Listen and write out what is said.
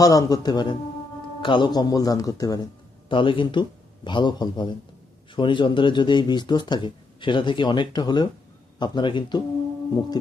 দান করতে পারেন, কালো কম্বল দান করতে পারেন, তাহলে কিন্তু ভালো ফল পাবেন। শনি চন্দ্রের যদি এই বিষ দোষ থাকে, সেটা থেকে অনেকটা হলেও আপনারা কিন্তু মুক্তি।